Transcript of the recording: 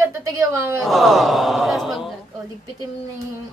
Tatigil mamaya. Tapos mag-vlog. Oh, ligpitin mo na yung